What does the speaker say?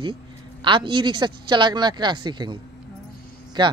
जी, आप e rickshaw चलाना क्या सीखेंगे क्या?